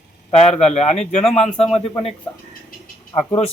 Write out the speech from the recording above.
तयार झाले आणि जनमानसामध्ये पण एक आक्रोश.